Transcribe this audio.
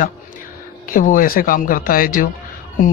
कि वो ऐसे काम करता है जो।